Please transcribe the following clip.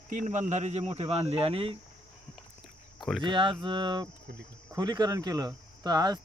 तीन बंधारे जे मोठे बांधले आणि जे आज खोलीकरण केलं, तर आज.